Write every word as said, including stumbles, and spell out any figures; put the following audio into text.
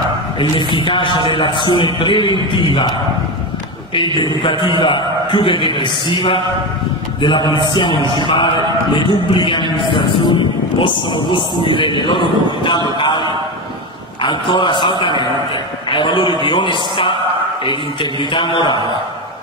E l'efficacia dell'azione preventiva ed educativa più che repressiva della Polizia Municipale, le pubbliche amministrazioni possono costruire le loro comunità locali ancora saldamente ai valori di onestà ed integrità morale.